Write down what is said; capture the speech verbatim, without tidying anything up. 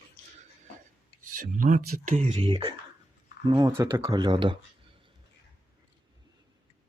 сімнадцятий рік. Ну, оце така ляда.